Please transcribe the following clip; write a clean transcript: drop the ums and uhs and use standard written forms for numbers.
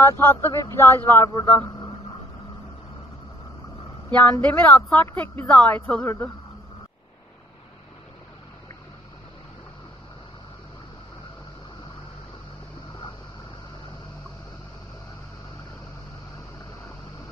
Tatlı bir plaj var burada. Yani demir atsak tek bize ait olurdu.